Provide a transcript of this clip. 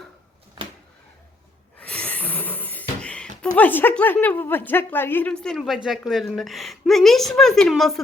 Bu bacaklar ne bu bacaklar? Yerim senin bacaklarını. Ne işin var senin masada?